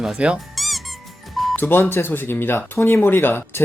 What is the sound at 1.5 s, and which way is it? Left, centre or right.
Speech, left.